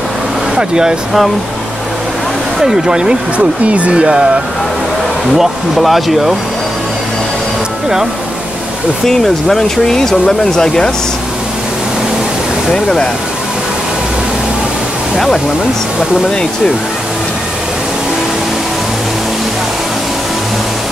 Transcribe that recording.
All right, you guys. Thank you for joining me. This little easy walk through Bellagio. You know, the theme is lemon trees or lemons, I guess. See, look at that. Yeah, I like lemons. I like lemonade too.